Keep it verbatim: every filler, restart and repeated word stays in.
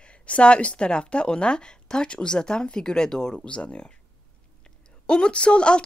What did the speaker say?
Sağ üst tarafta ona taç uzatan figüre doğru uzanıyor. Umut sol alt.